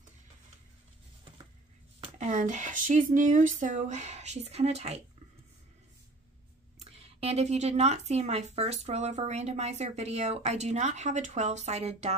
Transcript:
And she's new, so she's kind of tight. And if you did not see my first rollover randomizer video, I do not have a 12-sided die.